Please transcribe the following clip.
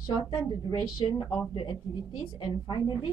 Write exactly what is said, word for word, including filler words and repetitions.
Shorten the duration of the activities, and finally,